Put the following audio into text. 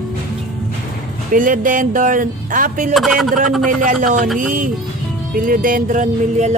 Philodendron Milioloni. Philodendron.